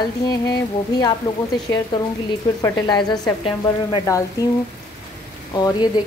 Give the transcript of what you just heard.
दिए हैं, वो भी आप लोगों से शेयर करूँगी। लिक्विड फर्टिलाइज़र सितंबर में मैं डालती हूँ। और ये।